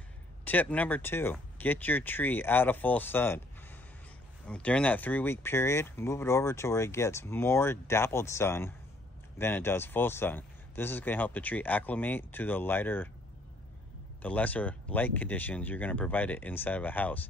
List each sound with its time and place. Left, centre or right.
0.5 s speech: centre
4.5 s speech: centre
14.2 s speech: centre